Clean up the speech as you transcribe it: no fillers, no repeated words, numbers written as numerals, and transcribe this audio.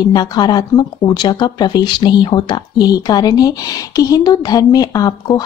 नकारात्मक ऊर्जा का प्रवेश नहीं होता। यही कारण है कि हिंदू धर्म में आपको